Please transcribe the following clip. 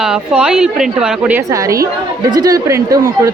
Foil print வரக்கூடிய saree, digital பிரிண்ட்டும்.